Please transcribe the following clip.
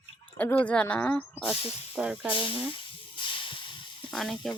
রোজা না, অসুস্থতার কারণে অনেকে।